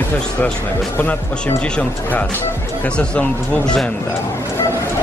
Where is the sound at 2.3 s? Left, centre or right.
Left.